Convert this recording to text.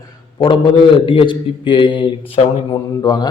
போடும்போது DHPPI 7 in 1ன்னுவாங்க.